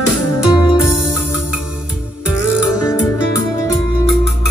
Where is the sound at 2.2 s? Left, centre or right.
Left.